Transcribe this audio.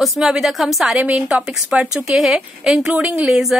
उसमें अभी तक हम सारे मेन टॉपिक्स पढ़ चुके हैं, इंक्लूडिंग लेजर।